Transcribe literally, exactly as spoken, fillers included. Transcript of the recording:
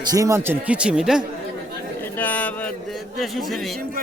সিম আনছেন, কি সিম এটা? এটা দেশি সিমি।